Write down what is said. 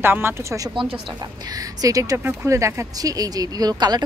দাম মাত্র 650 টাকা। সো এটা একটু আপনার খুলে দেখাচ্ছি। এই যে ইয়েলো কালারটা।